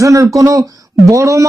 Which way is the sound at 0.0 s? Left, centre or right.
Right.